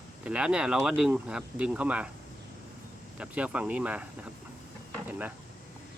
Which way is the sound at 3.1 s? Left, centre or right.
Centre.